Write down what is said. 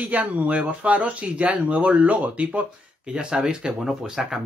Nuevos faros y ya el nuevo logotipo, que ya sabéis que, bueno, pues ha cambiado.